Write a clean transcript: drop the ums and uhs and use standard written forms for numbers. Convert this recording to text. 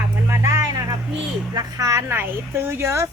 ามกันมาได้นะคะพี่ราคาไหนซื้อเยอะ